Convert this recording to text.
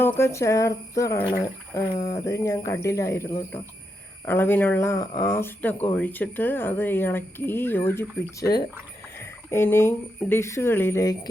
ഒക്കെ ചേർത്താണ്, അത് ഞാൻ കണ്ടില്ലായിരുന്നു കേട്ടോ. അളവിനുള്ള ആസിഡൊക്കെ ഒഴിച്ചിട്ട് അത് ഇളക്കി യോജിപ്പിച്ച് ഇനി ഡിഷുകളിലേക്ക്.